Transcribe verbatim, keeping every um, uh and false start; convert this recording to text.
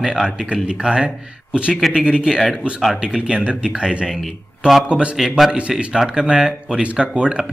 Article लिखा है उसी कैटेगरी के ऐड उस आर्टिकल के अंदर दिखाए जाएंगे। तो आपको बस एक बार इसे स्टार्ट करना है और इसका कोड अपने।